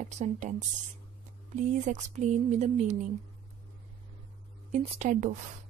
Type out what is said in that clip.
Sentence. Please explain me the meaning. Instead of.